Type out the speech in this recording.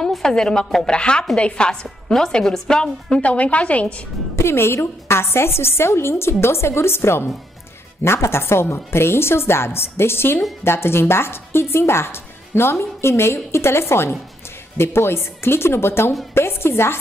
Como fazer uma compra rápida e fácil no Seguros Promo? Então vem com a gente! Primeiro, acesse o seu link do Seguros Promo. Na plataforma, preencha os dados: destino, data de embarque e desembarque, nome, e-mail e telefone. Depois, clique no botão Pesquisar.